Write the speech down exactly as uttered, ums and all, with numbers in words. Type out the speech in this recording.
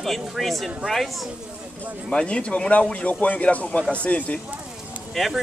Increase in price, Manyi nti bwe munaawulira okwongerako mu akasente, every.